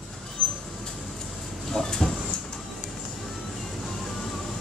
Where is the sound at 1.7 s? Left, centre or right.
Centre.